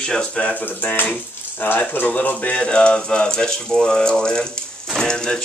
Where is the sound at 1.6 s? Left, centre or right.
Left.